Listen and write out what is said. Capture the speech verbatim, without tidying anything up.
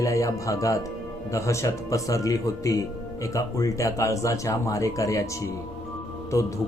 या भागात दहशत पसरली होती एका उलट्या काळजाच्या मारेकऱ्याची. तो.